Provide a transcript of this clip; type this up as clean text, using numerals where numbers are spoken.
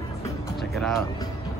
Check it out.